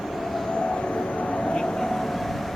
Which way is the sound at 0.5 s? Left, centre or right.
Left.